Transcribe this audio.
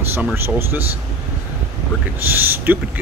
Summer solstice. Working stupid good.